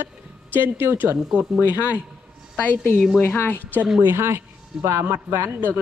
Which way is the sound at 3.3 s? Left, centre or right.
Left.